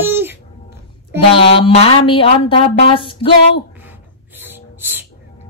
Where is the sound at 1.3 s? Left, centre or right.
Centre.